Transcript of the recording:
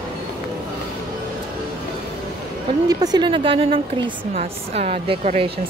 Well, hindi pa sila nag-ano ng Christmas decorations.